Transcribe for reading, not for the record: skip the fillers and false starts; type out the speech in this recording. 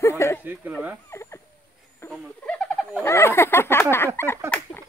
No le chicle, ¿verdad? ¿Cómo?